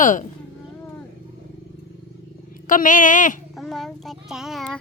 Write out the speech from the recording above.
Koj me ne.